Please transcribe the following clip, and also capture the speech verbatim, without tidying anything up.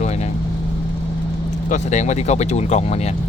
ด้วยนะ ก็แสดงว่าที่เขาไปจูนกล่องมาเนี่ย